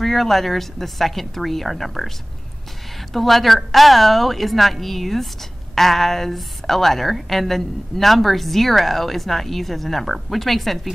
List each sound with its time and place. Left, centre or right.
0.0 s a woman's voice: centre
3.1 s a woman's voice: centre